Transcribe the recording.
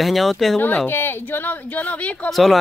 Enseñado ustedes de volado. No, es que yo no vi cómo. Solo.